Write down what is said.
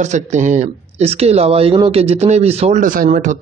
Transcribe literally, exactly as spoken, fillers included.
कर सकते हैं। इसके अलावा इग्नू के जितने भी सोल्ड असाइनमेंट होते।